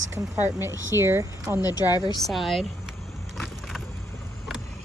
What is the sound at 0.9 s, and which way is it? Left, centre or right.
Speech, centre.